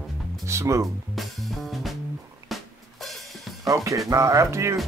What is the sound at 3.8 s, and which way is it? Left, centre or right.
Speech, right.